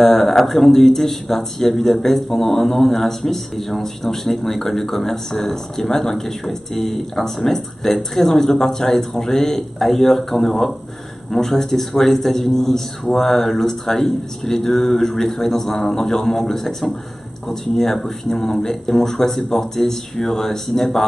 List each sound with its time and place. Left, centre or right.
0.0 s speech: centre